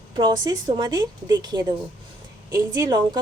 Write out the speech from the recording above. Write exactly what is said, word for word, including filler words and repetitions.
Process তোমাদের দেখিয়ে দেবো। এই যে লঙ্কা।